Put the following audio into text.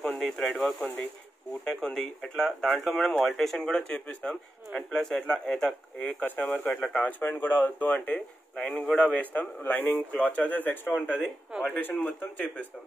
ఉంది, thread work ఉంది, బూటెక్ ఉంది. అట్లా దాంట్లో మనం ఆల్టరేషన్ కూడా చేపిస్తాం. అండ్ ప్లస్ ఎట్లా ఏ కస్టమర్కి అట్లా ట్రాన్స్పరెంట్ కూడా వద్దు అంటే లైనింగ్ కూడా వేస్తాం. Lining cloth charges extra ఉంటుంది. ఆల్టరేషన్ మొత్తం చేపిస్తాం.